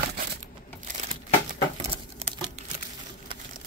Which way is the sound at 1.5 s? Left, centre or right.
Right.